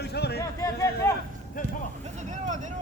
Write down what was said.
잡아. 됐어, 내려와, 내려와.